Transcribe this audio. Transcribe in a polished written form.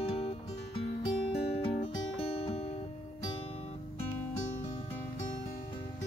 (no speech)